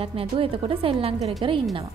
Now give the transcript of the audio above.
නැතුව එතකොට සෙල්ලම් කර කර ඉන්නවා.